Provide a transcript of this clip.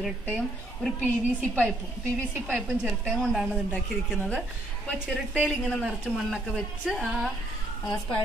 ചിരട്ടയും ഒരു PVC പൈപ്പും ചിരട്ടയും കൊണ്ടാണ് ഇത് ഉണ്ടാക്കിയിരിക്കുന്നത്. അപ്പോൾ ചിരട്ടയിൽ ഇങ്ങനെ നിറച്ച് മണ്ണൊക്കെ വെച്ച് ആ.